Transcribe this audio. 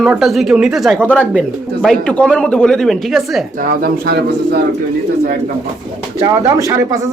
নটটা যদি কেউ নিতে চায় কত রাখবেন ভাই? একটু কমের মধ্যে বলে দিবেন, ঠিক আছে? চা দাম 5,500, কেউ নিতে চায় একদম 5,000। চা দাম 5,500।